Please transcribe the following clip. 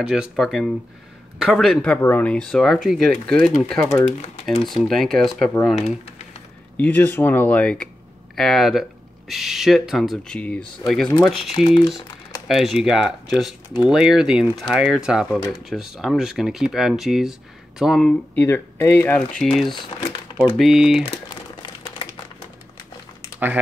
I just fucking covered it in pepperoni. So after you get it good and covered in some dank ass pepperoni, you just want to like add shit tons of cheese. Like as much cheese as you got. Just layer the entire top of it. I'm just going to keep adding cheese till I'm either A, out of cheese, or B, I